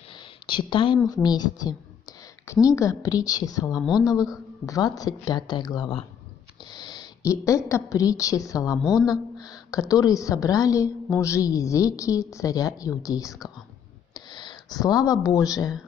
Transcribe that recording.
Читаем вместе. Книга Притчи Соломоновых, 25 глава. И это притчи Соломона, которые собрали мужи Езекии, царя Иудейского. Слава Божия.